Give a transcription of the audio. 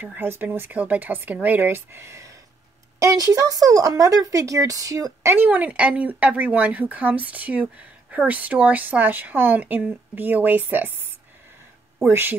Her husband was killed by Tusken Raiders. And she's also a mother figure to anyone and everyone who comes to her store slash home in the Oasis, where she